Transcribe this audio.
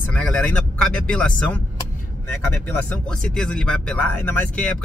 Né, galera? Ainda cabe apelação, né? Cabe apelação, com certeza ele vai apelar, ainda mais que é época.